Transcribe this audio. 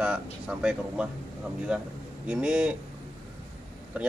Sampai ke rumah, alhamdulillah. Ini ternyata.